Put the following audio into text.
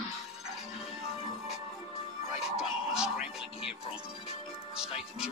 Great scrambling here from Statham.